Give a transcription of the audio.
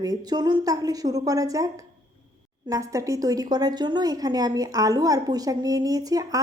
চলুন তাহলে শুরু করা যাক। নাস্তাটি তৈরি করার জন্য এখানে আমি আলু আর পুঁইশাক নিয়ে নিয়েছি।